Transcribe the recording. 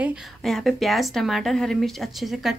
और यहाँ पे प्याज, टमाटर, हरी मिर्च अच्छे से कट।